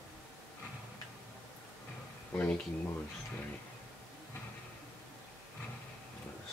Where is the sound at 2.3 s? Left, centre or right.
Left.